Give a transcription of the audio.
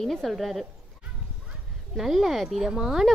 சொல்றாரு. நல்ல திடமான.